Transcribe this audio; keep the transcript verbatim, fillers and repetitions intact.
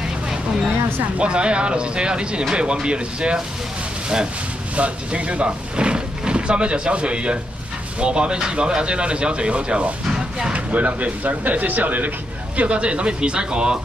我们要上。我知影啊，就是这啊，你之前买原味的就是这啊。哎，一千手担，啥物食小鳕鱼的？五百买四百买，啊，这咱的小鳕鱼好食无？有的人客毋知，这少年的叫到这是啥物鼻屎裤啊？